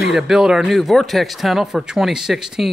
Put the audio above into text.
To build our new vortex tunnel for 2016.